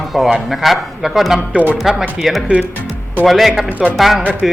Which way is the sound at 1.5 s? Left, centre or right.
Right.